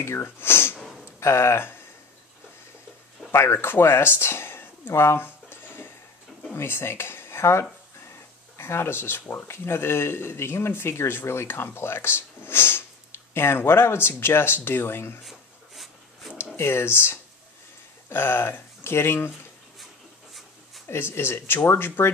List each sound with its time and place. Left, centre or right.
0.0 s speech: left
0.7 s snort: centre
1.2 s speech: left
3.3 s speech: left
15.2 s writing: centre
16.5 s speech: left
20.9 s speech: left